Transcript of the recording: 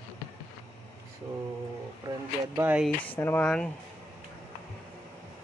So, friendly advice na naman.